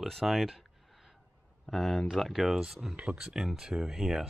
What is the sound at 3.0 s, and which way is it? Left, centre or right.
Speech, right.